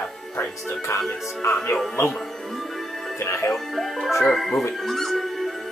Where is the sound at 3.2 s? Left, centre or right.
Left.